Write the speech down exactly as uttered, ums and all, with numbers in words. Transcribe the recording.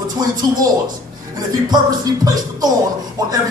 Between two wars. And if he purposely placed the thorn on every